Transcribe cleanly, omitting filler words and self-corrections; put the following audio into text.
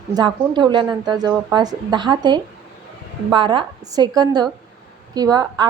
झाकून ठेवल्यानंतर जवळपास 10 ते 12 सेकंद किंवा.